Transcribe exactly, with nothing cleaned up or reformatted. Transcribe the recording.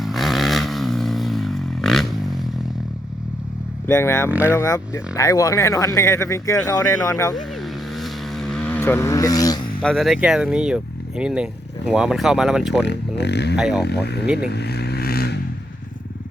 เรื่องน้ำไม่ต้องครับหายห่วงแน่นอนยังไงสปริงเกอร์เข้าแน่นอนครับ ชน เราจะได้แก้ตรงนี้อยู่อีกนิดนึงหัวมันเข้ามาแล้วมันชนมันไปออกหมดอีกนิดนึง